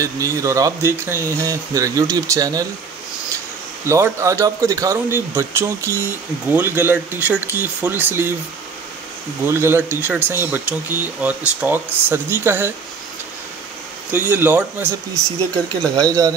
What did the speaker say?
मीर और आप देख रहे हैं मेरा YouTube channel. Lot आज आपको दिखा रहा हूँ जी बच्चों की गोल गला टी शर्ट की फुल स्लीव गोल गला टी शर्ट्स हैं ये बच्चों की, और स्टॉक सर्दी का है तो ये लॉट में से पीस सीधे करके लगाए जा रहे हैं।